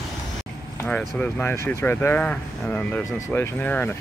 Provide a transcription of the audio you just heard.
All right, so there's 9 sheets right there, and then there's insulation here and a